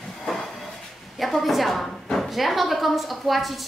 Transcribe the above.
Ja powiedziałam, że ja mogę komuś opłacić.